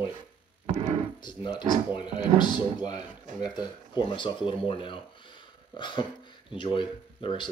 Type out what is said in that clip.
Does not disappoint. I am so glad. I'm gonna have to pour myself a little more now. Enjoy the rest of